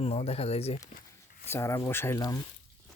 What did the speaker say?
দেখা যায় যে চারা বসাইলাম।